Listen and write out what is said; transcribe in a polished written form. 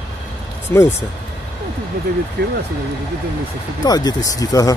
Смылся. Ну, тут ми відкрилася, дивлюся, Да, где-то сидит, ага.